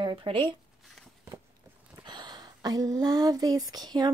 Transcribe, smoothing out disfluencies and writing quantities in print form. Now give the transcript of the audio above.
Very pretty. I love these camera.